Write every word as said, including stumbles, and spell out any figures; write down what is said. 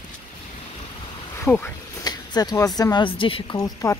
Whew, that was the most difficult part.